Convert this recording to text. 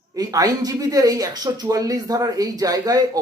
এই আইনজীবীদের এই 144 ধারার এই জায়গায়।